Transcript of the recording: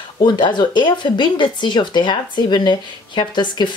Und also er verbindet sich auf der Herzebene. Ich habe das Gefühl,